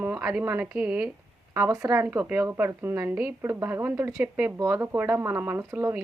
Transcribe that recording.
అది మనకి అవసరానికి ఉపయోగపడుతుందండి. ఇప్పుడు భగవంతుడు చెప్పే బోధ కూడా మన మనసులో.